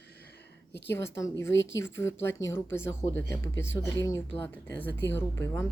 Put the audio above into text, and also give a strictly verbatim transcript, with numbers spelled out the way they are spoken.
Які у вас там, в які ви платні групи заходите, по п'ятсот гривень платите за ті групи. Вам.